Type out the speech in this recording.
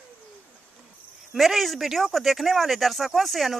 मेरे इस वीडियो को देखने वाले दर्शकों से अनुरोध।